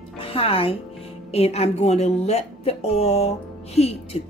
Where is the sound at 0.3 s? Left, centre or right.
Left.